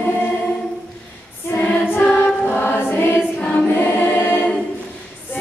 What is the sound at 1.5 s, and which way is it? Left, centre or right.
Choir, left.